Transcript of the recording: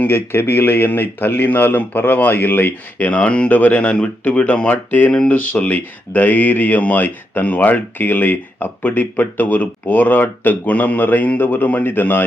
கெபியிலே என்னை தள்ளினாலும் பரவாயில்லை, என் ஆண்டவரை நான் விட்டுவிட மாட்டேன் என்று சொல்லி தைரியமாய் தன் வாழ்க்கையிலே அப்படிப்பட்ட ஒரு போராட்ட குணம் நிறைந்த ஒரு மனிதனாய்.